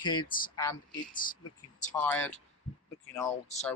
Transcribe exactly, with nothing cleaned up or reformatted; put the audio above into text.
Kids, and it's looking tired, looking old, so.